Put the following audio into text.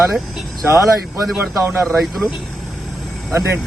చాలా ఇబ్బంది పడతా ఉన్నారు రైతులు అని నేను.